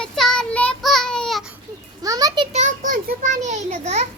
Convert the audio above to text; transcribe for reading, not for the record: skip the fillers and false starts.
चालले पाया. मामा, तिथं कोणचं पाणी येईल ग?